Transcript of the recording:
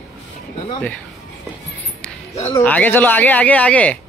चलो। आगे चलो, आगे आगे आगे।